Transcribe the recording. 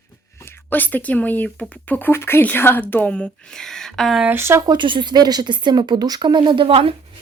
Ось такі мої покупки для дому. Ще хочу щось вирішити з цими подушками на диван.